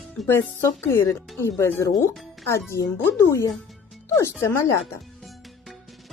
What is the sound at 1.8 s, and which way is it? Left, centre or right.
Speech, left.